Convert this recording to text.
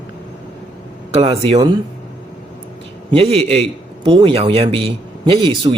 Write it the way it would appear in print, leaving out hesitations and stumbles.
ကလာဇီယွန်မျက်ရည်အိတ်ပိုးဝင်ရောင်ရမ်းပြီးမျက်ရည်စု။